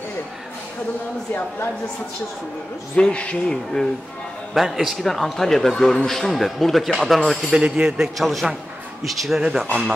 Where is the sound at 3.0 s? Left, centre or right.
Centre.